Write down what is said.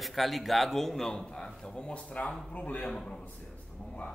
Ficar ligado ou não, tá? Então vou mostrar um problema para vocês. Então vamos lá.